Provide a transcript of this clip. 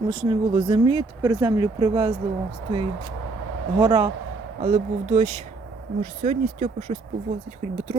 Тому що не було землі, тепер землю привезли, о, стоїть гора, але був дощ. Може, сьогодні Стьопа щось повозить, хоч би трошки.